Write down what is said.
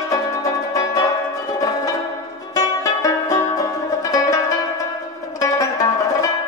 (no speech)